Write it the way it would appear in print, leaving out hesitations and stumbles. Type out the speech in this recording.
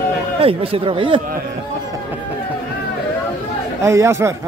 Hé, wat zit er alweer? Hey Jasper.